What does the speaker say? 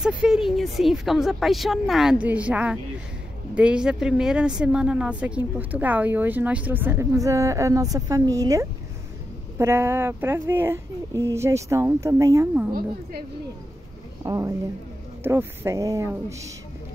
Essa feirinha, assim, ficamos apaixonados já desde a primeira semana nossa aqui em Portugal. E hoje nós trouxemos a nossa família pra ver e já estão também amando. Olha, troféus.